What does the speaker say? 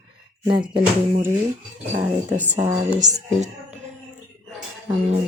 নারকেল দিয়ে মুড়ি, আর এই তো চা বিস্কিট। আমি।